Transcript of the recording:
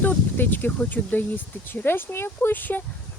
Тут птички хочуть доїсти черешню, яку ще.